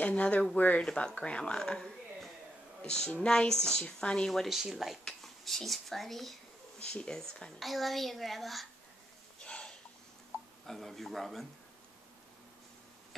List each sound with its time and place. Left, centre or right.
0.0 s speech: left
2.9 s speech: centre
4.3 s a child's voice: centre
6.8 s speech: centre
7.5 s a child's voice: centre
9.4 s a sound: left
10.7 s a child's voice: centre